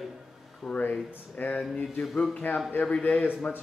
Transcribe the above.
Great. And you do boot camp every day as much